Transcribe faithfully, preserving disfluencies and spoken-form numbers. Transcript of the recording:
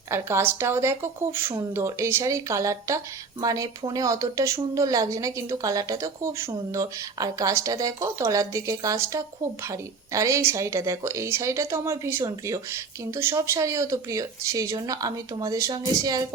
আর কাজটাও দেখো খুব সুন্দর। এই শাড়ির কালারটা মানে ফোনে অতটা সুন্দর লাগছে না, কিন্তু কালারটা তো খুব সুন্দর। আর কাজটা দেখো, তলার দিকে কাজটা খুব ভারী। আর এই শাড়িটা দেখো, এই শাড়িটা তো আমার ভীষণ প্রিয়, কিন্তু সব শাড়িও তো প্রিয়, সেই জন্য আমি তোমাদের সঙ্গে শেয়ার।